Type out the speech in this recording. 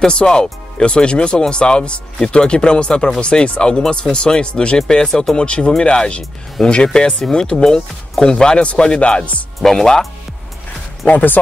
Pessoal, eu sou Edmilson Gonçalves e estou aqui para mostrar para vocês algumas funções do GPS automotivo Mirage, um GPS muito bom com várias qualidades. Vamos lá? Bom, pessoal,